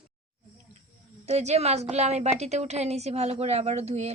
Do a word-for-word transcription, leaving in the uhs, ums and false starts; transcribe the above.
তো যে মাছগুলো আমি বাটিতে উঠাই নিয়েছি ভালো করে আবারও ধুয়ে।